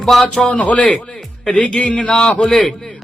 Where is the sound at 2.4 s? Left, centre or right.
Centre.